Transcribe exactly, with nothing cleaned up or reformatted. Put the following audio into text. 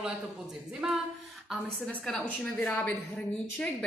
Léto, podzim, zima. A my se dneska naučíme vyrábět hrníček.